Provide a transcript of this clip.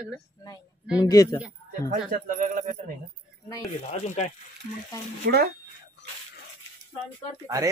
नाही. मग घे चल. खालच्यातला वेगळा पॅटर्न आहे का? नाही. अजून काय? मग काय? कुठं? अरे.